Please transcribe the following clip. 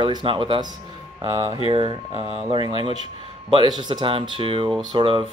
At least not with us here learning language. But it's just a time to sort of